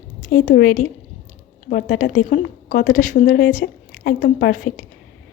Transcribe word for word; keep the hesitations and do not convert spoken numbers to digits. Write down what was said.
এই তো রেডি ভর্তাটা, দেখুন কতটা সুন্দর হয়েছে, একদম পারফেক্ট।